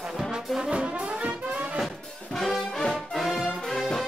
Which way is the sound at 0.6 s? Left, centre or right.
Right.